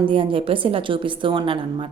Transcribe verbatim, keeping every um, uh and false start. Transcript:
అని చెప్పేసి ఇలా చూపిస్తూ ఉన్నాడు అనమాట.